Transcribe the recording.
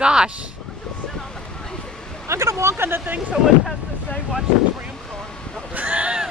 Gosh. I'm gonna walk on the thing so it has to say, watch the tram car.